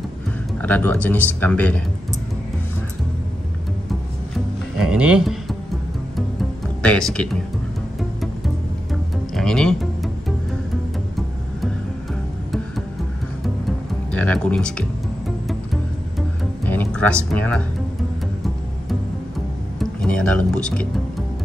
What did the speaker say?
Ada dua jenis gambir dia. Yang ini putih sikit ni. Yang ini dia ada kuning sikit. Yang ini keras punya lah. Ini ada lembut sikit.